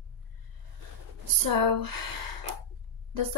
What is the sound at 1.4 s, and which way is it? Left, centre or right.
Speech, right.